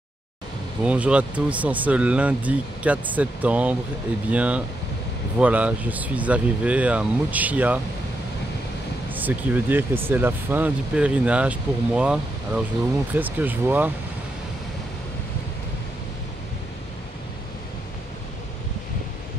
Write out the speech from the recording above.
Bonjour à tous, en ce lundi 4 septembre, et bien voilà, je suis arrivé à Muxía, ce qui veut dire que c'est la fin du pèlerinage pour moi. Alors je vais vous montrer ce que je vois.